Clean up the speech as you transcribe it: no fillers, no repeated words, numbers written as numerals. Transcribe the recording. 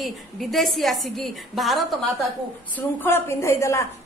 ବିଦେଶୀ ଆସିକି ଭାରତ ମାତାକୁ ଶୃଙ୍ଖଳ ପିନ୍ଧେଇ ଦେଲା।